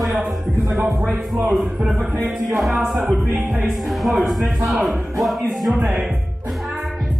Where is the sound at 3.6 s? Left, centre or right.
Centre.